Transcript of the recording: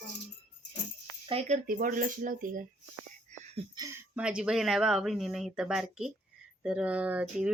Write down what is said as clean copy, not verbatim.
काय करते? Body lotion लावते काय? माझी बहीण आहे भावा बहिणीनं इथं बारकी, तर ती.